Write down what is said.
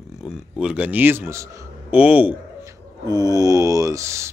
Organismos ou os